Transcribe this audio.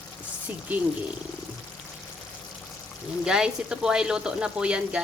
Si Gingging. Yan guys, ito po ay luto na po yan guys.